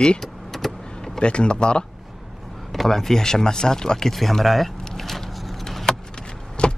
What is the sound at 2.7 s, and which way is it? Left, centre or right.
Speech, centre.